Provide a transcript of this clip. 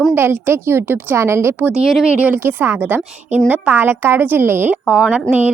Deltech YouTube ചാനലിന്റെ പുതിയൊരു വീഡിയോയിലേക്ക് സ്വാഗതം. ഇന്ന് പാലക്കാട് ജില്ലയിൽ ഓണർ നേരിട്ട്.